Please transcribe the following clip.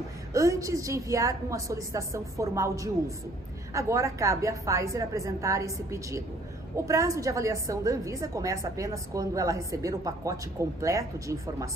Antes de enviar uma solicitação formal de uso. Agora cabe à Pfizer apresentar esse pedido. O prazo de avaliação da Anvisa começa apenas quando ela receber o pacote completo de informações.